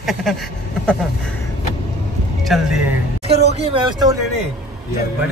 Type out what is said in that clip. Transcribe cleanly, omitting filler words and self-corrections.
चल दिए। इसके रोकी मैं उससे वो लेने।